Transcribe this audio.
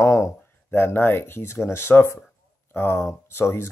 On that night, he's going to suffer. So he's